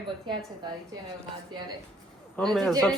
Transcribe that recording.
થયા છે તારી ચેનલમાં અત્યારે. અમે.